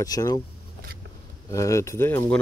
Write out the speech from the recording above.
Channel. Today I'm gonna